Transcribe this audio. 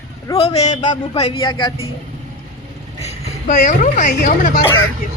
રોવે બાબુભાઈ વ્યાગાતી ભાઈ, હવે રોમાં હમણાં પાછા આવી.